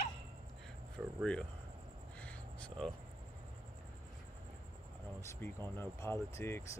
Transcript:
For real. So I don't speak on no politics.